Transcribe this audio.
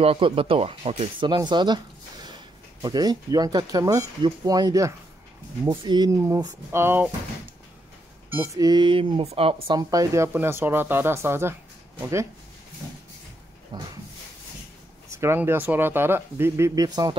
QR code betul ah. Okey, senang saja. Okey, you angkat kamera, you point dia. Move in, move out. Move in, move out sampai dia punya suara tak ada saja. Okey. Sekarang dia suara tak ada, beep beep beep sound.